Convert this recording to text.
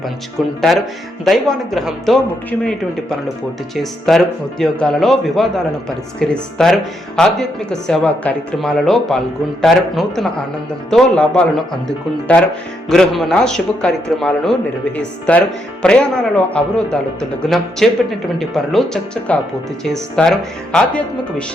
పంచుకుంటారు. దైవానుగ్రహంతో ముఖ్యమైనటువంటి పనులు పూర్తి చేస్తారు. ఉద్యోగాలలో వివాదాలను పరిష్కరిస్తారు. ఆధ్యాత్మిక సేవా కార్యక్రమాలలో పాల్గొంటారు. నూతన ఆనందంతో లాభాలను అందుకుంటారు. గృహమున శుభ కార్యక్రమాలను నిర్వహిస్తారు. ప్రయాణాలలో అవరోధాలు తొలగున. చేపట్టినటువంటి పనులు చకచకా పూర్తి చేస్తారు. ఆధ్యాత్మిక.